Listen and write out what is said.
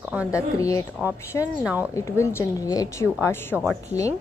On the create option. Now it will generate you a short link.